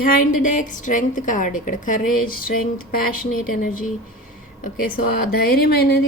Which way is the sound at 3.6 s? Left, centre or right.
Left.